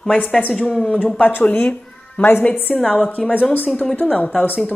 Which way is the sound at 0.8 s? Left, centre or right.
Left.